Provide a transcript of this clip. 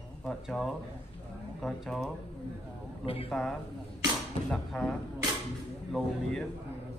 Vaco, kaco, lonta, pilakha, lomā.